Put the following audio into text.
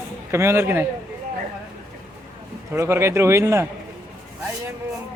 कमी होणार की नाही? थोडंफार काहीतरी होईल ना.